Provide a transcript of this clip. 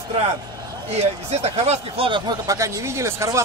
Стран. И, естественно, хорватских флагов мы пока не видели. С хорватских.